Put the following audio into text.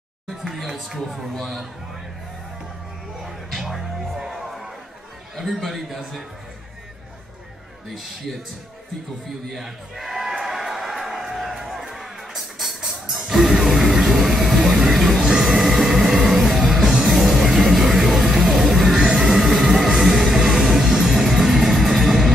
To the old school for a while. Everybody does it. They shit. Fecophiliac.